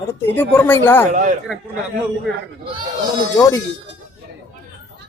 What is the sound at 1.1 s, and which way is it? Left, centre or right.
Speech, right.